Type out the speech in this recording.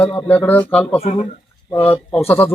आपल्याकडं कालपासून पावसाचा.